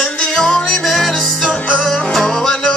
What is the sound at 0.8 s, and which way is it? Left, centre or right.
Music, centre.